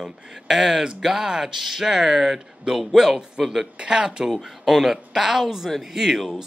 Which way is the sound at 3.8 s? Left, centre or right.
Centre.